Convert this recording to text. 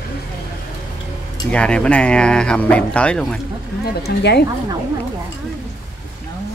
Gà này bữa nay hầm mềm tới luôn rồi. Cái bịch khăn giấy.